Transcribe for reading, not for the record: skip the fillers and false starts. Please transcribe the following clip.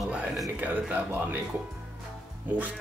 Läheinen, niin käytetään vaan niinku musta.